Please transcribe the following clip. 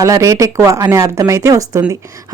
Rate ఎక్కువ అనే అర్థమైతే వస్తుంది.